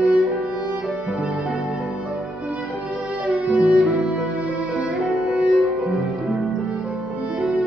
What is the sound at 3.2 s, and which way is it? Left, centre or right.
Music, right.